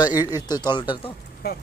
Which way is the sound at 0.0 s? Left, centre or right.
Centre.